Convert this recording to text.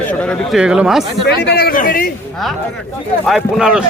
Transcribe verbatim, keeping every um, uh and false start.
টাকা বিক্রি হয়ে গেল মাছ। আয় পনেরোশো।